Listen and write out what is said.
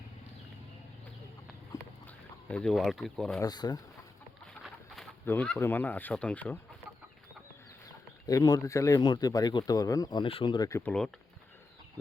এই যে ওয়ালটি করা আছে। জমির পরিমাণ 8 শতাংশ। এই মুহূর্তে চাইলে এই মুহূর্তে বাড়ি করতে পারবেন। অনেক সুন্দর একটি প্লট।